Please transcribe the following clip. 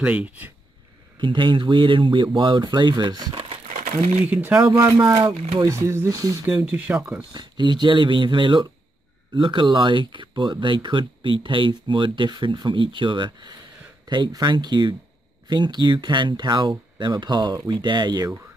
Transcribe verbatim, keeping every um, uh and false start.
Contains weird and wild flavours. And you can tell by my voices, this is going to shock us. These jelly beans may look look alike, but they could be taste more different from each other. Take thank you. Think you can tell them apart? We dare you.